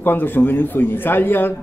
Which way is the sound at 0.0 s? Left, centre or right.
Left.